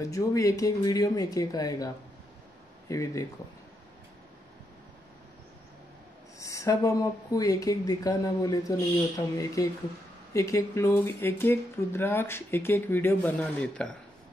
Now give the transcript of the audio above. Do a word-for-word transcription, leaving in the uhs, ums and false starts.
जो भी एक एक वीडियो में एक एक आएगा। ये भी देखो, सब हम आपको एक एक दिखाना बोले तो नहीं होता। हम एक एक एक एक लोग एक एक रुद्राक्ष एक एक वीडियो बना लेता।